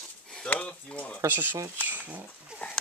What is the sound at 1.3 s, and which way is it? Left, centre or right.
Speech, right.